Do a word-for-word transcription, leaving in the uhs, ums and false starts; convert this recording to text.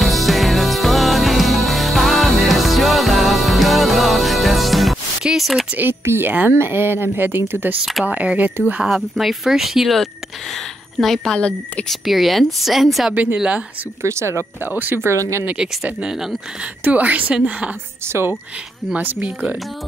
You say that's funny. I miss your laugh, your love, that's too. Okay, so it's eight p m and I'm heading to the spa area to have my first hilot Naipalad experience. And sabi nila, super sarap daw. Si Verlon nga nag-extend na ng two hours and a half. So, it must be good.